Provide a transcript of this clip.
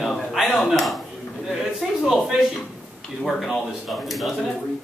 I don't know. It seems a little fishy. He's working all this stuff in, doesn't it?